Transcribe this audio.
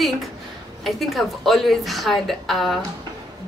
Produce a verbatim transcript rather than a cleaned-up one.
Think I think I've always had a.